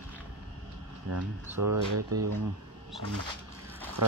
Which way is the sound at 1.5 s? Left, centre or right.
Right.